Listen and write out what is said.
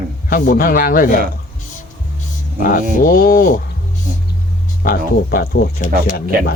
ทั้งบนทั้งล่างเลยเนี่ย ปาดโอ้ ปาดโทษปาดโทษแขน ครับ แขน แขน